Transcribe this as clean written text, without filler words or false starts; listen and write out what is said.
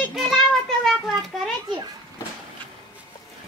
केला ओते वाक वाक करै छी?